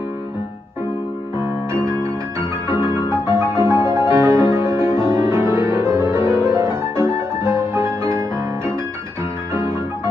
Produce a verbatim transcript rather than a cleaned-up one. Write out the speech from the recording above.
(no speech)